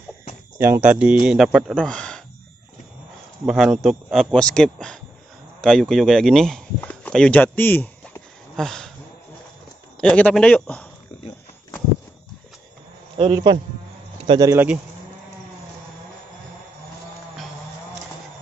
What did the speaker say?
Yang tadi dapat, aduh, bahan untuk aquascape, kayu-kayu kayak gini, kayu jati. Ayo kita pindah yuk. Ayo di depan, kita cari lagi.